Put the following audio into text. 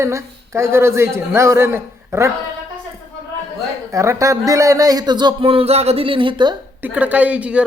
ना काय गरज यायची नवऱ्याने नवऱ्याला कशाचं पण राग येतो. रटात दिलाय नाही इथं झोप म्हणून जागा दिली ना इथं, तिकडं काय यायची गरज?